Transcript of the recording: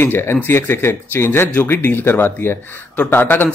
है, MCX एक exchange है जो कि डील करवाती है। तो टाटा।